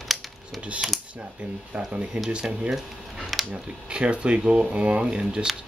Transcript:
So just snap in back on the hinges down here. You have to carefully go along and just